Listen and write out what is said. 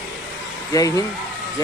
Jai Hind.